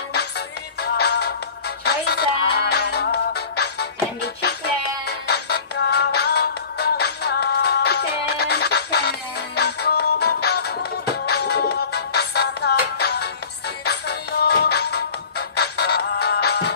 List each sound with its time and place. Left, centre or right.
0.7 s music: left